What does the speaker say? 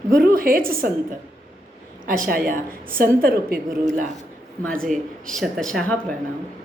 गुरु हेच संत. अशा या संतरूपी गुरुला माझे शतशः प्रणाम.